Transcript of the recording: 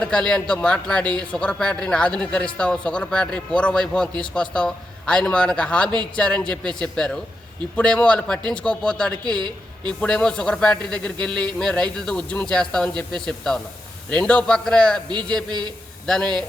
కళ్యాణ్తో మాట్లాడి షుగర్ ఫ్యాక్టరీని ఆధునీకరిస్తాం, షుగర్ ఫ్యాక్టరీ పూర్వ వైభవం తీసుకొస్తాం, ఆయన మనకు హామీ ఇచ్చారని చెప్పేసి చెప్పారు. ఇప్పుడేమో వాళ్ళు పట్టించుకోకపోతాడికి ఇప్పుడేమో షుగర్ ఫ్యాక్టరీ దగ్గరికి వెళ్ళి మేము రైతులతో ఉద్యమం చేస్తామని చెప్పేసి చెప్తా ఉన్నాం. రెండో పక్కన బీజేపీ దాని